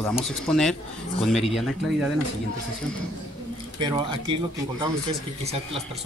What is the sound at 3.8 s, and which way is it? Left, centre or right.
Speech, centre.